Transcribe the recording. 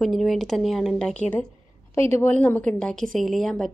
കുഞ്ഞിന് വേണ്ടി തന്നെയാണ് ഉണ്ടാക്കിയത്. അപ്പോൾ ഇതുപോലെ നമുക്ക് ഉണ്ടാക്കി സെയിൽ ചെയ്യാൻ പറ്റും.